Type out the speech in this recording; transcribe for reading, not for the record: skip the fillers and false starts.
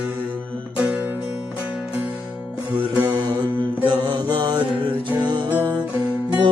Prangalarca.